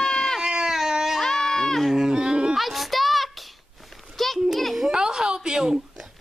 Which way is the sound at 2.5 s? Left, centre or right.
Centre.